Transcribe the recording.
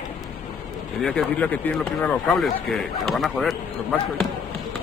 Tenías que decirle que tiren lo primero los cables, que nos van a joder los machos.